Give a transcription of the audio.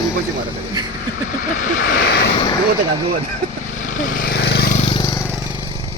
두 번씩 말하더래. गवत का गवत.